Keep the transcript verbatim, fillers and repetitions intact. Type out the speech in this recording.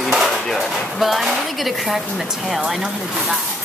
You know how to do it. Well, I'm really good at cracking the tail. I know how to do that.